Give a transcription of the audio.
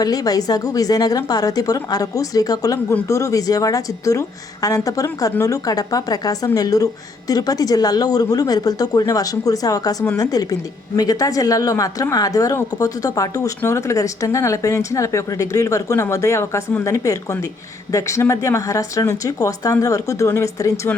వైజాగ్, విజయనగరం, పార్వతీపురం, అరకు, శ్రీకాకుళం, గుంటూరు, విజయవాడ, చిత్తూరు, అనంతపురం, కర్నూలు, కడప, ప్రకాశం, నెల్లూరు, తిరుపతి జిల్లాల్లో ఉరుములు, మెరుపులతో కూడిన వర్షం కురిసే అవకాశం ఉందని తెలిపింది. మిగతా జిల్లాల్లో మాత్రం ఆదివారం ఉక్కపోతతో పాటు ఉష్ణోగ్రతలు గరిష్టంగా 40 నుంచి 41 డిగ్రీల వరకు నమోదయ్యే అవకాశం ఉందని పేర్కొంది. దక్షిణ మధ్య మహారాష్ట్ర నుంచి కోస్తాంధ్ర వరకు ద్రోణి విస్తరించి ఉన్న.